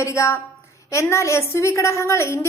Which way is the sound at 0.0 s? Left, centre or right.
Left.